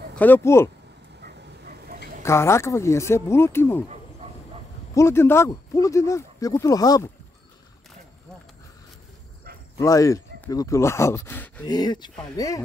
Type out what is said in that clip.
Cadê o pulo? Caraca, Vaguinho, esse é bruto, hein, mano. Pula dentro d'água, pula dentro d'água. Pegou pelo rabo. Lá ele, pegou pelo rabo. Ih, te falei?